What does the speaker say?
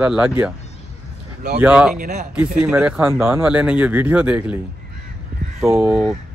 लग गया या किसी मेरे ख़ानदान वाले ने ये वीडियो देख ली तो।